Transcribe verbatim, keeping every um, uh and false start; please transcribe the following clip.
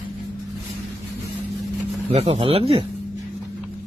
দেখো, ভালো লাগছে।